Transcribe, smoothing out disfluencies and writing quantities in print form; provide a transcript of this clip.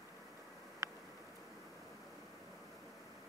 (no speech)